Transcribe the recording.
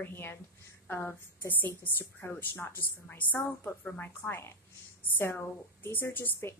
Of the safest approach, not just for myself, but for my client. So these are just